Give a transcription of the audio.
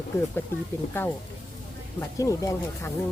เกิบก็ตีเป็นเก้า บัดที่นี่แบ่งให้ข้างหนึ่ง